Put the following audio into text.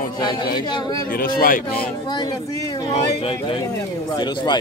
Come on, JJ. Get us right, man. Come on, JJ. Get us right.